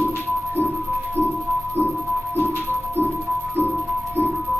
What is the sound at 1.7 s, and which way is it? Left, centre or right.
Music, left.